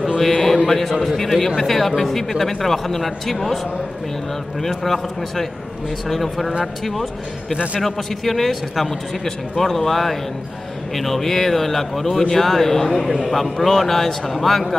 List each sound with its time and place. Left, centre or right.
0.2 s a sound: centre
0.7 s a man's voice: centre
4.6 s a man's voice: centre
7.5 s a man's voice: right
7.8 s a man's voice: centre